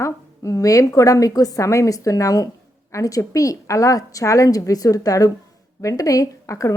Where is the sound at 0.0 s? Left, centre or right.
Left.